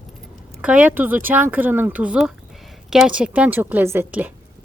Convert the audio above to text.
Kaya tuzu, Çankırı'nın tuzu gerçekten çok lezzetli.